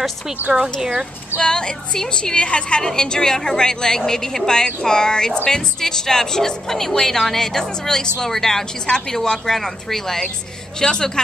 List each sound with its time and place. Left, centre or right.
0.5 s speech: centre
1.4 s a woman's voice: centre
2.8 s speech: centre